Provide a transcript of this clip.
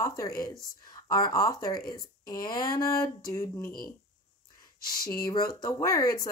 Author is. Our author is Anna Dewdney. She wrote the words.